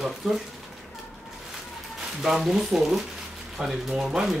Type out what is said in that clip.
Adaptör. Ben bunu sordum. Hani normal mi?